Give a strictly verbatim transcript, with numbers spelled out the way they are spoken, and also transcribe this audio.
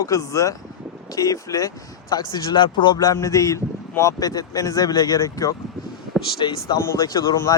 Çok hızlı, keyifli. Taksiciler problemli değil. Muhabbet etmenize bile gerek yok. İşte İstanbul'daki durumlar.